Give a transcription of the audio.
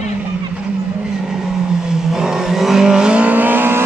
(no speech)